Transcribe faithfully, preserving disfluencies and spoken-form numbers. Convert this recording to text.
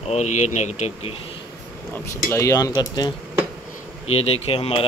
और ये नेगेटिव की। अब सप्लाई ऑन करते हैं। ये देखें हमारा।